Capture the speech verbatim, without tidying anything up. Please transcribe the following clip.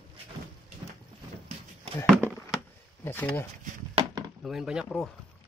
Nah, ini hasilnya lumayan banyak bro.